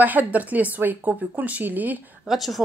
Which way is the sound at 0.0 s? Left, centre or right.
Right.